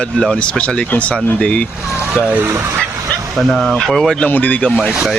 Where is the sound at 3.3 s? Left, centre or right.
Centre.